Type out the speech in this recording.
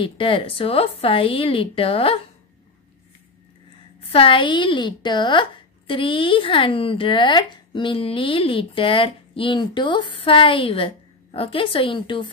Liter. So 5 liter, 5 liter 300 milliliter into 5. Okay, so into